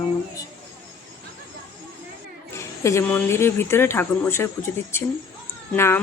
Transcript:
এই যে মন্দিরের ভিতরে ঠাকুরমশাই পুজো দিচ্ছেন, নাম।